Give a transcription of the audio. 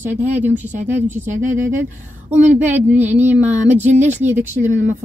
عند هادي ومشيت عند هادي ومشيت عند هادي، ومن بعد يعني ما تجلاش ليا داكشي اللي من المفروض.